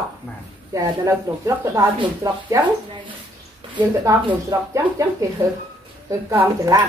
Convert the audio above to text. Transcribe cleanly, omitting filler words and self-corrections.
ចា ទៅនៅក្នុងស្រុក ទៅដល់ក្នុងស្រុកចឹង យើងទៅដល់ក្នុងស្រុកចឹង គេរើសកងចល័ត។